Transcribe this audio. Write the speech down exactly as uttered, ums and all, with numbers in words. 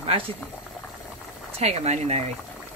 맛이 차이가 많이 나요.